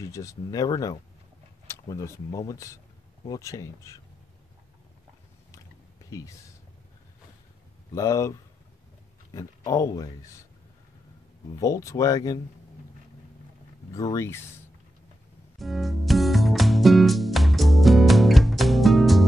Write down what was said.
You just never know when those moments will change. Peace, love, and always Volkswagen grease.